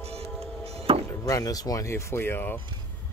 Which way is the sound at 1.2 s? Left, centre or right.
Left.